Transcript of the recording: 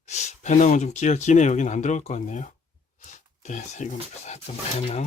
배낭은 좀 기가 기네. 여긴 안 들어갈 것 같네요. 네, 이건 했던 배낭.